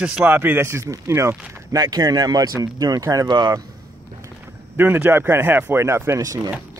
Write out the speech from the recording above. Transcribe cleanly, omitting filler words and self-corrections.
Just sloppy. That's just, you know, not caring that much and doing kind of doing the job kind of halfway, not finishing it.